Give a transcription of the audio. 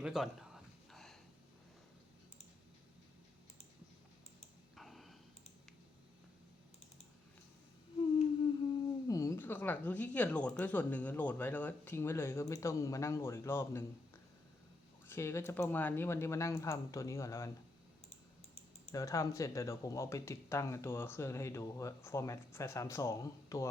ไว้ก่อน หลักๆคือขี้เกียจโหลดด้วยส่วนหนึ่งโหลดไว้แล้วก็ทิ้งไว้เลยก็ไม่ต้องมานั่งโหลดอีกรอบหนึ่ง โอเคก็จะประมาณนี้วันนี้มานั่งทำตัวนี้ก่อนแล้วกัน เดี๋ยวทำเสร็จเดี๋ยวผมเอาไปติดตั้งตัวเครื่องให้ดูว่า format FAT32 ตัว